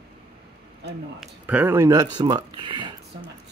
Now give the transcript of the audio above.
I'm not. Apparently not so much. Not so much.